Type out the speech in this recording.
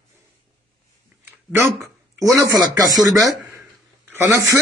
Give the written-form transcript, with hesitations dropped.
Donc, wo na fala Kassory bɛ, xa na fe.